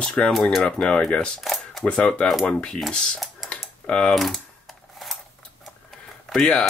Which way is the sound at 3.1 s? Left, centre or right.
Centre.